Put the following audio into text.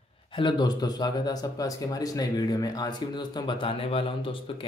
Hello दोस्तों, स्वागत है आप सबका आज की हमारी इस नई वीडियो में। आज की वीडियो दोस्तों बताने वाला हूं दोस्तों।